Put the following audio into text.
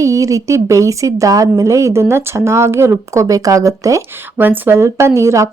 ಈ ರೀತಿ ಬೇಯಿಸಿದ್ದಾದ್ಮೇಲೆ ಇದನ್ನು ಚೆನ್ನಾಗಿ ರುಬ್ಕೋಬೇಕಾಗತ್ತೆ. ಒಂದು ಸ್ವಲ್ಪ ನೀರು.